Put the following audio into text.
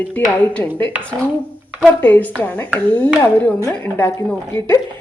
Ready ആയിട്ടുണ്ട്. Super ടേസ്റ്റാണ്. എല്ലാവരും ഒന്ന് ഉണ്ടാക്കി നോക്കിയിട്ട്.